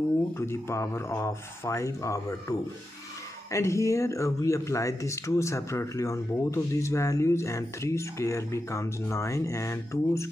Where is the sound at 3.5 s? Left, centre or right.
Left.